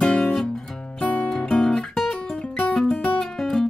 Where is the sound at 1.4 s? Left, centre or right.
Centre.